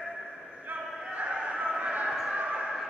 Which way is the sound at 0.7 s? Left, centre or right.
Right.